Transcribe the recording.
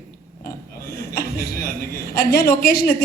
ഞാൻ ലൊക്കേഷൻ എത്തി.